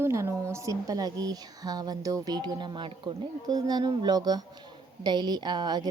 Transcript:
ನಾನು ಸಿಂಪಲಾಗಿ ಒಂದು ವೀಡಿಯೋನ ಮಾಡಿಕೊಂಡೆ, because ನಾನು ವ್ಲಾಗ್ ಡೈಲಿ.